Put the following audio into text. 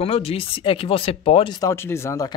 Como eu disse, é que você pode estar utilizando a